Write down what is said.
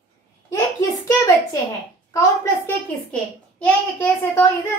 ये किसके बच्चे हैं? Gown plus K கிஸ்கே. ஏன் இங்க கே சேர்த்தோம்? இது.